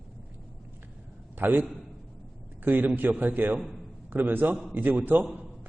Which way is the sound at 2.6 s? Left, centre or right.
Right.